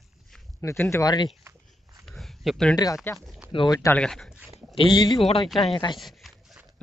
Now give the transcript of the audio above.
இந்த தின்ட்டு வரடி. எப்போ நின்று காத்தியா இங்கே ஓட்டாளுங்க. டெய்லி ஓட வைக்கிறாங்க காய்ஸ்.